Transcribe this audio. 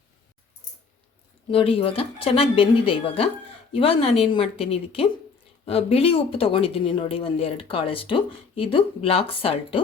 ನೋಡಿ, ಇವಾಗ ಚೆನ್ನಾಗಿ ಬೆಂದಿದೆ. ಇವಾಗ ನಾನೇನು ಮಾಡ್ತೀನಿ, ಇದಕ್ಕೆ ಬಿಳಿ ಉಪ್ಪು ತೊಗೊಂಡಿದ್ದೀನಿ ನೋಡಿ, ಒಂದೆರಡು ಕಾಳಷ್ಟು. ಇದು ಬ್ಲಾಕ್ ಸಾಲ್ಟು.